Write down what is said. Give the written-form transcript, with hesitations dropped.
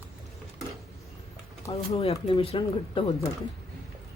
हळूहळू आपले मिश्रण घट्ट होत जाते.